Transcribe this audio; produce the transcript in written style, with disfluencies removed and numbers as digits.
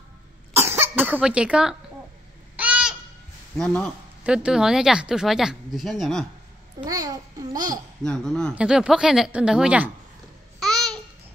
Nó không phải chỉ có. Ngăn nó. Tôi hỏi nha cha, tôi hỏi cha. Đi xem nhà nè. Nhà tôi nè. Nhà tôi phốt hay tôi đợi thôi cha.